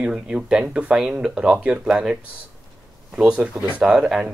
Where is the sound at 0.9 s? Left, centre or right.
Centre.